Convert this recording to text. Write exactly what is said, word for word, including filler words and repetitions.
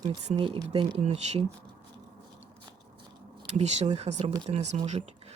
Міцний і вдень, і вночі. Більше лиха зробити не зможуть.